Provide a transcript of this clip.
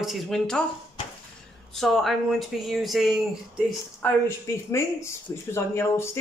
It is winter, so I'm going to be using this Irish beef mince, which was on yellow.